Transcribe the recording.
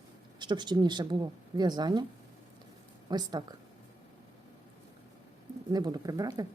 Щоб щільніше було в'язання. Ось так. Не буду прибирати.